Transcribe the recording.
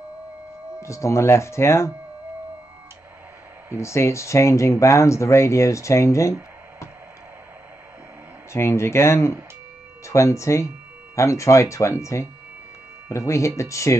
Just on the left here. You can see it's changing bands, the radio's changing. Change again, 20. I haven't tried 20, but if we hit the tune,